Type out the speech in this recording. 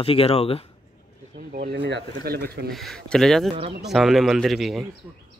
काफ़ी गहरा होगा। इसमें हम बॉल लेने जाते थे पहले बचपन में। चले जाते। सामने मंदिर भी है।